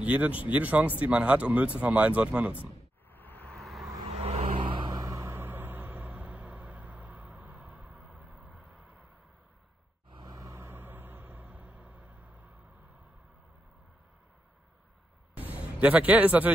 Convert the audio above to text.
Jede Chance, die man hat, um Müll zu vermeiden, sollte man nutzen. Der Verkehr ist natürlich